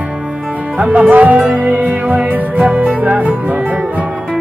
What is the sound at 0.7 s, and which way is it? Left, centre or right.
Music, right.